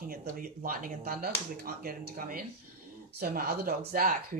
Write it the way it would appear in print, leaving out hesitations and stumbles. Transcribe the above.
At the lightning and thunder because we can't get him to come in. So my other dog, Zach, who